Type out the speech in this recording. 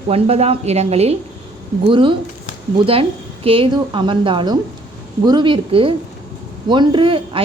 9ஆம் இடங்களில் குரு, புதன், கேது அமர்ந்தாலும் குருவிற்கு 1,